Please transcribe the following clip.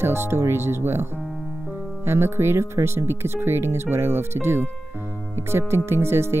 Tell stories as well. I'm a creative person because creating is what I love to do. Accepting things as they